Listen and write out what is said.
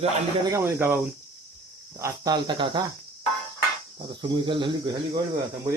आली का नाही का म्हणजे गावाहून? आत्ता आलता काका. आता सुमित झाली झाली गडबड आता.